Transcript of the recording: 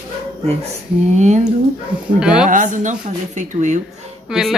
Descendo, cuidado, não fazer feito eu.